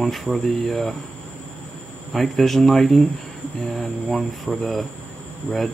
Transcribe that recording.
One for the night vision lighting and one for the red.